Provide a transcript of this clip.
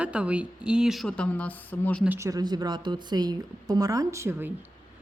І що там у нас можна ще розібрати? Оцей помаранчевий.